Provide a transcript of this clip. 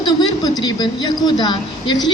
Мир потрібен, як вода, як хліб.